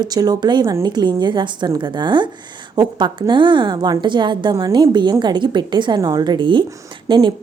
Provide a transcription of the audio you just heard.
వచ్చే లోపల ఇవన్నీ క్లీన్ చేసేస్తాను కదా. ఒక పక్కన వంట చేద్దామని బియ్యం కడిగి పెట్టేశాను ఆల్రెడీ. నేను.